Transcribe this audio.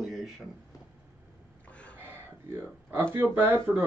Yeah. I feel bad for the